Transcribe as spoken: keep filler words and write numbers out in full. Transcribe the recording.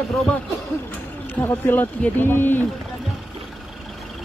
Gerobak. Aku pilot jadi.